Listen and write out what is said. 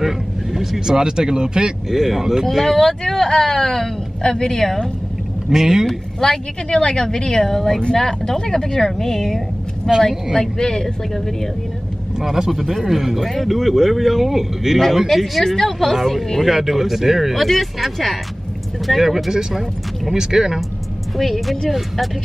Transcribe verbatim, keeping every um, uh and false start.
So I just take a little pic. Yeah, a little pic. No, we'll do um a video. Me and you? Like you can do like a video, like not don't take a picture of me, but like like this, like a video, you know. No, that's what the dare is. Go ahead, do it, whatever y'all want. Video, nah, we, it's, you're still posting me. nah, we, We gotta do what the dare is. We'll do a Snapchat. Is that cool? Yeah, this is Snap. Don't be scared now. Wait, you can do a picture.